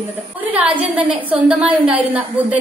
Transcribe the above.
ഒരു രാജ്യം തന്നെ സ്വന്തമായുണ്ടായിരുന്ന ബുദ്ധൻ.